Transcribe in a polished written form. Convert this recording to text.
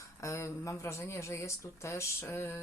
Mam wrażenie, że jest tu też